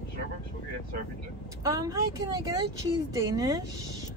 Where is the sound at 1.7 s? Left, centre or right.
Centre.